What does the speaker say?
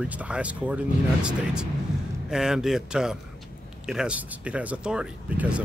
Reached the highest court in the United States, and it has authority because of.